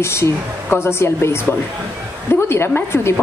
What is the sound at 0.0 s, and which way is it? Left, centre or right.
A woman's voice, left.